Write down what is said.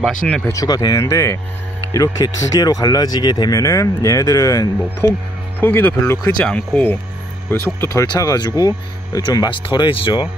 맛있는 배추가 되는데, 이렇게 두 개로 갈라지게 되면은 얘네들은 뭐 포기도 별로 크지 않고 속도 덜 차가지고 좀 맛이 덜해지죠.